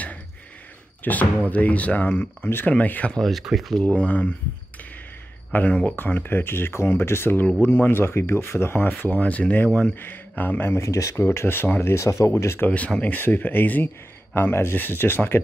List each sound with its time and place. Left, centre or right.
1.0 s speech: left
3.1 s speech: centre
3.8 s speech: left
5.5 s speech: left
9.0 s speech: left
10.9 s speech: left
11.2 s speech: left
11.8 s speech: left
12.3 s speech: left
12.6 s speech: left